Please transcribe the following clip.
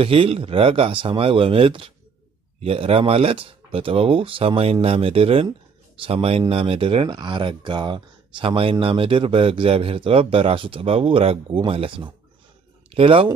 ብሂል ረግአ ሰማይ ወምድር፣ ረ ማለት በጥበቡ ሰማይና ምድርን አረጋ። ሰማይና ምድር በእግዚአብሔር ጥበብ በራሱ ጥበቡ ረጉ ማለት ነው። ሌላው።